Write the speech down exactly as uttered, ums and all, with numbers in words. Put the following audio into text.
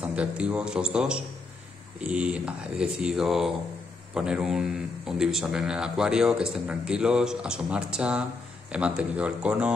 Bastante activos los dos y nada, he decidido poner un, un divisor en el acuario, que estén tranquilos, a su marcha. He mantenido el cono.